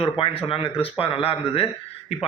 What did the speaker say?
ஒரு பாயிண்ட் சொன்னாங்க, கிறிஸ்பாக நல்லா இருந்தது. இப்போ.